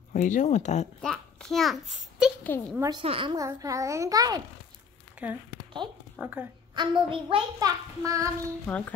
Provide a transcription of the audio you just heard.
What are you doing with that? That can't stick anymore, so I'm going to throw it in the garden. Okay. Okay? Okay. I'm going to be right back, Mommy. Okay.